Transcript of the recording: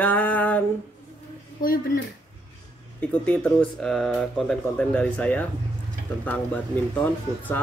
Dan oh iya bener. Ikuti terus konten-konten dari saya tentang badminton, futsal.